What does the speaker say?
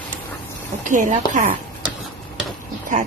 โอเคแล้วค่ะ ค่ะ